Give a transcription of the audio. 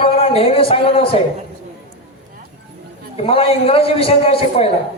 नेहमी सांगत असे की मला इंग्रजी विषय द्या शिकवायला.